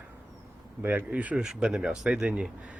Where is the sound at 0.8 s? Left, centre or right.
Right.